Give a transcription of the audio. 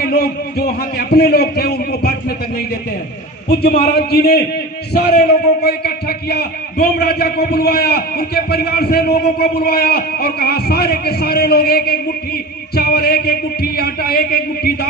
लोग जो वहां के अपने लोग थे उनको बांटने तक नहीं देते हैं। पूज्य महाराज जी ने सारे लोगों को इकट्ठा किया, डोम राजा को बुलवाया, उनके परिवार से लोगों को बुलवाया और कहा सारे के सारे लोग एक एक मुट्ठी चावल, एक एक मुट्ठी आटा, एक एक मुट्ठी दाल।